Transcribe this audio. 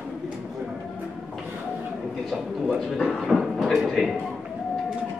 Min tichaktu ah chuan engkim ka ti thei.